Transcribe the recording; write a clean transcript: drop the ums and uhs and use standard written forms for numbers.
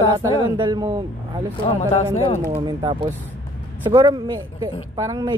Talagang dull mo, halos wala talagang dull moment. Tapos siguro parang may